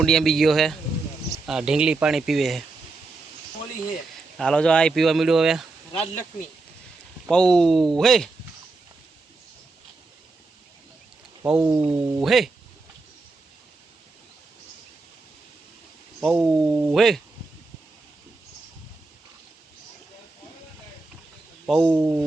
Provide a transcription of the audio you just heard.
કુંડી બી ગયો હે. આ ઢીંગલી પાણી પીવે હે. હાલો જો આ પીવા મળ્યો હવે. રાજલક્ષ્મી. પૌ હે, પૌ હે, પૌ હે, પૌ.